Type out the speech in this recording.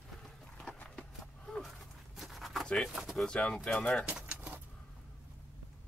See, it goes down there.